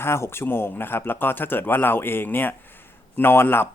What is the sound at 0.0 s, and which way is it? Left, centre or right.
Speech, left.